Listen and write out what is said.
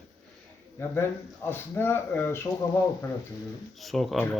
Ya ben aslında soğuk hava operatörüyüm. Soğuk hava.